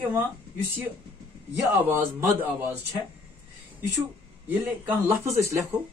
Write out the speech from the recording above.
یِوان یُس یہِ آواز مد آواز چھےٚ، یہِ چھُ ییٚلہِ کانٛہہ لفظ أسۍ لیکھو۔